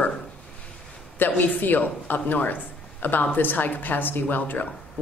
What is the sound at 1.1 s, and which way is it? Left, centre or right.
A woman's voice, left.